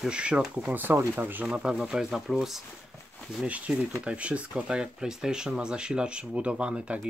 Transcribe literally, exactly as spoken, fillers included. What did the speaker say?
już w środku konsoli, także na pewno to jest na plus. Zmieścili tutaj wszystko, tak jak PlayStation ma zasilacz wbudowany, tak.